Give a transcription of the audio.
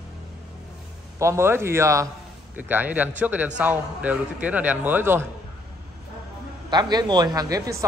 Po mới thì kể cả những đèn trước cái đèn sau đều được thiết kế là đèn mới rồi. 8 ghế ngồi, hàng ghế phía sau.